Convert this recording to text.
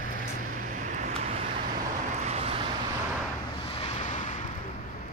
(no speech)